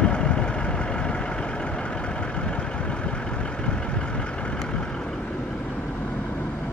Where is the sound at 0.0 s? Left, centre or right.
Centre.